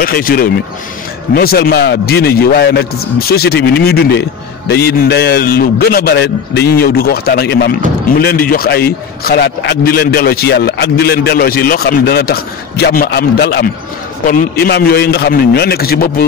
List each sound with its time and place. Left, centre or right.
0.0 s a man's voice: left